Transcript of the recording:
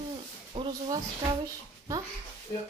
Oder sowas, glaube ich. Ne? Ja.